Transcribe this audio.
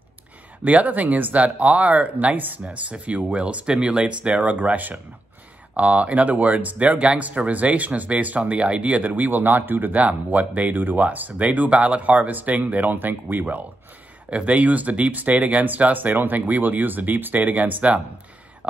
The other thing is that our niceness, if you will, stimulates their aggression. In other words, their gangsterization is based on the idea that we will not do to them what they do to us. If they do ballot harvesting, they don't think we will. If they use the deep state against us, they don't think we will use the deep state against them.